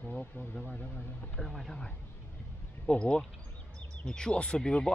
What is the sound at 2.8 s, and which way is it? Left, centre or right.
A man's voice, centre.